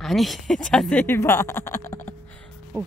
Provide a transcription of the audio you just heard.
아니, 자세히 봐. 오,